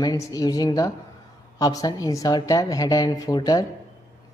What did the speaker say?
Using the option insert tab, header and footer.